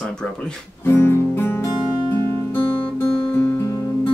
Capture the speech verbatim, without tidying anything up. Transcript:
Time properly.